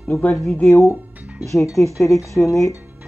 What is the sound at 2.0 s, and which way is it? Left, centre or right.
Speech, left.